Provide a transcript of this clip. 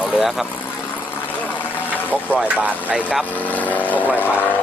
เหลือครับ600 บาทไปครับ600 บาท